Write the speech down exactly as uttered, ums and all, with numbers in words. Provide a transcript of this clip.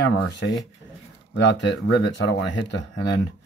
Hammer, see? Without the rivets, I don't want to hit the, and then.